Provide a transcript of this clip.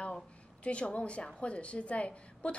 要追求梦想，或者是在不同。